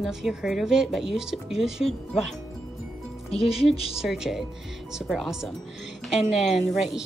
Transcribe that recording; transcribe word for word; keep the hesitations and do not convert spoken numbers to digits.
Know if you heard of it, but you should, you should, you should search it. Super awesome. And then right